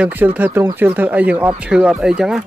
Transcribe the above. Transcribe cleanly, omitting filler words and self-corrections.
យើងខ្ជិលធ្វើទ្រុងខ្ជិលធ្វើអីយើងអត់ឈើអត់អីចឹងណា។